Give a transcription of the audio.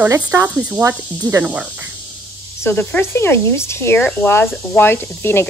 So let's start with what didn't work. So the first thing I used here was white vinegar.